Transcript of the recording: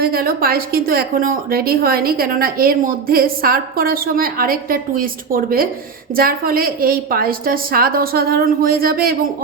হয়ে গেল। পায়েস কিন্তু এখনও রেডি হয়নি, কেননা এর মধ্যে সার্ভ করার সময় আরেকটা টুইস্ট পড়বে, যার ফলে এই পায়েসটার স্বাদ অসাধারণ হয়ে যাবে এবং